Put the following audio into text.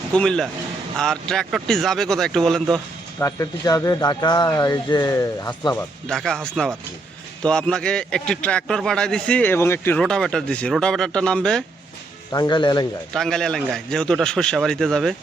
কুমিল্লা। আর ট্র্যাক্টরটি যাবে কোথায় একটু বলেন তো? ট্রাক্টরটি যাবে ঢাকা, এই যে হাসনাবাদ। ঢাকা হাসনাবাদ। তো আপনাকে একটি ট্র্যাক্টর পাঠাই দিছি এবং একটি রোটাভেটার দিছি। রোটাভেটারটা নামবে টাঙ্গাইল এলেঙ্গায়। টাঙ্গাইল এলেঙ্গায়, যেহেতু ওটা সরিষাবাড়িতে যাবে।